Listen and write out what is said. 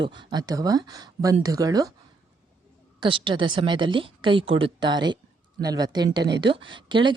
ಅಥವಾ ಬಂಧುಗಳು ಕಷ್ಟದ ಸಮಯದಲ್ಲಿ ಕೈ ಕೊಡುತ್ತಾರೆ. 48ನೇದು, ಕೆಳಗೆ.